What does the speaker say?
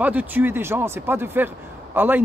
Pas de tuer des gens, c'est pas de faire. Allah.